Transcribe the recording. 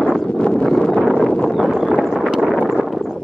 (no speech)